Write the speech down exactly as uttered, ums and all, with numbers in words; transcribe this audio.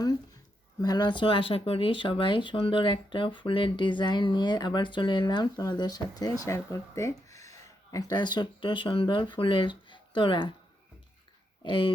ভালো আছো আশা করি সবাই। সুন্দর একটা ফুলের ডিজাইন নিয়ে আবার চলে এলাম তোমাদের সাথে শেয়ার করতে। একটা ছোট্ট সুন্দর ফুলের তোড়া। এই।